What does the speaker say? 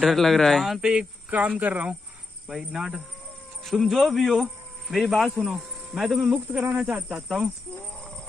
डर लग रहा है। पे एक काम कर रहा हूँ भाई, ना डर। तुम जो भी हो मेरी बात सुनो, मैं तुम्हें मुक्त कराना चाहता हूँ।